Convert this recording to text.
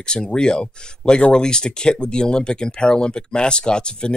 In Rio, LEGO released a kit with the Olympic and Paralympic mascots.